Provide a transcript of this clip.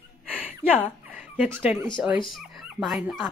Ja, jetzt stelle ich euch meinen